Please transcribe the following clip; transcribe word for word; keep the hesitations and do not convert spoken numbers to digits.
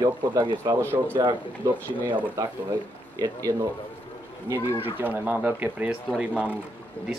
Obchod, tak je v Slavošovciach, v Dobšinej alebo takto, hej. Je jedno nevyužiteľné, mám veľké priestory, mám